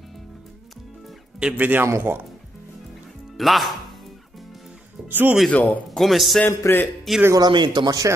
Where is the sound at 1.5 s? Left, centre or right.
Right.